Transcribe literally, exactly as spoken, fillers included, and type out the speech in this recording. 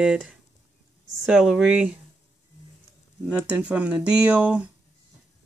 Celery, nothing from the deal.